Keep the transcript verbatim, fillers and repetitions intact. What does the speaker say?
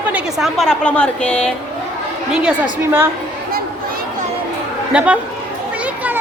இன்னைக்கு சாம்பார் அப்பளமா இருக்கே. நீங்கள் சஷ்மிமா? என்னப்பா?